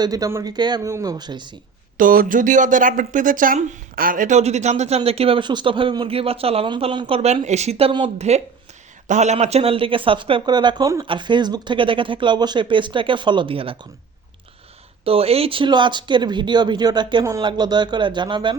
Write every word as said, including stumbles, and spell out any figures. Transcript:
এই দুইটা মুরগিকে আমি উমে বসাইছি। তো যদি ওদের আপডেট পেতে চান আর এটাও যদি জানতে চান যে কীভাবে সুস্থভাবে মুরগির বাচ্চা লালন পালন করবেন এই শীতের মধ্যে, তাহলে আমার চ্যানেলটিকে সাবস্ক্রাইব করে রাখুন, আর ফেসবুক থেকে দেখে থাকলে অবশ্যই পেজটাকে ফলো দিয়ে রাখুন। তো এই ছিল আজকের ভিডিও। ভিডিওটা কেমন লাগলো দয়া করে জানাবেন।